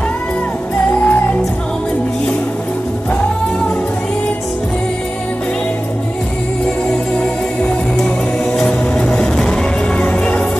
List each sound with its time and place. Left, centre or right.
1.0 s music: left
7.2 s music: left